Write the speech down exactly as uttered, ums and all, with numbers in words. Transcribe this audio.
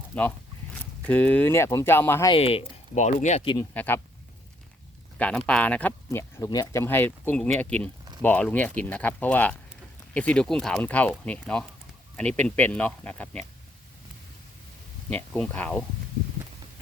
เนาะ คือเนี่ยผมจะเอามาให้บ่อลูกเนี้ยกินนะครับ กากน้ำปลานะครับเนี่ยลูกเนี้ยจะมาให้กุ้งลูกเนี้ยกินบ่อลูกเนี้ยกินนะครับ เพราะว่า FC ดูกุ้งขาวมันเข้านี่เนาะอันนี้เป็นๆเนาะนะครับเนี่ย เนี่ยกุ้งขาว